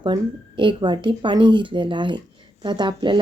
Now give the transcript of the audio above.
आपण एक वाटी पाणी घेतलेलं आहे. तर आता आपल्याला.